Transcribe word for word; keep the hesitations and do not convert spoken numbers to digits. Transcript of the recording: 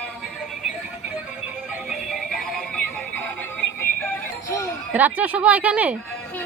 রাত্রে শোবো এখানে?